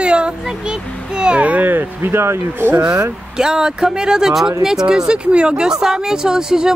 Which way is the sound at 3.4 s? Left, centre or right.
Centre.